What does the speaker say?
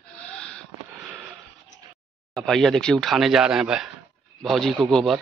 अब भैया देखिए उठाने जा रहे हैं भाई भौजी को गोबर।